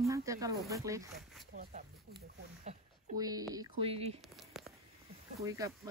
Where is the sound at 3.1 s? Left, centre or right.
Centre.